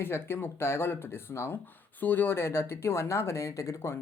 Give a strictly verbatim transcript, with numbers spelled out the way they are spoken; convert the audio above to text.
ನಿಮಿಷಕ್ಕೆ ಮುಕ್ತಾಯಗೊಳ್ಳುತ್ತದೆ. ಸೊ ನಾವು ಸೂರ್ಯೋದಯದ ತಿಥಿ ಒಂದಾಗದೆ ತೆಗೆದುಕೊಂಡು.